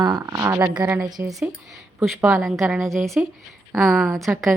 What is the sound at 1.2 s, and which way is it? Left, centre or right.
Speech, right.